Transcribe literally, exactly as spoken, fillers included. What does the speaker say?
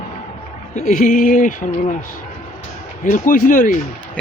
এই সর্বনাশ, এটা কইছিল রে।